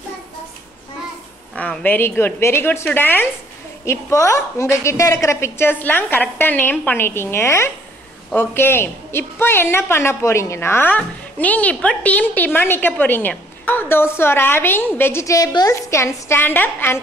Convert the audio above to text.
Very good, very good students. இப்போ உங்ககிட்ட இருக்கிற பிக்சர்ஸ்லாம் கரெக்டாக நேம் பண்ணிட்டீங்க. ஓகே, இப்போ என்ன பண்ண போறீங்கன்னா, நீங்க இப்போ டீம் டீமா நிக்க போறீங்க. Those who are having vegetables can stand up and